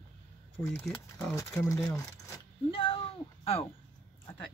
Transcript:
Before you get, oh, it's coming down. No. Oh, I thought.